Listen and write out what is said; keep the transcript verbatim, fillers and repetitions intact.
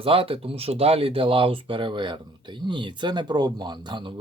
Тому що далі йде Лагус перевернутий. Ні, це не про обман в даному.